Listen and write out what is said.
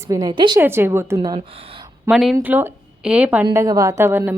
రెసిపీని అయితే షేర్ చేయబోతున్నాను. మన ఇంట్లో ఏ పండగ వాతావరణం.